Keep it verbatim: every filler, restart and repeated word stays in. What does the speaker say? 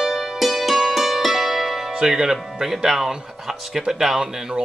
So you're gonna bring it down, skip it down, and roll.